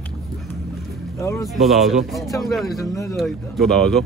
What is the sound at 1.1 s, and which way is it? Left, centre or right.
Speech, centre.